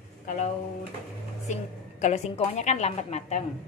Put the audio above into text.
Kalau singkongnya kan lambat matang.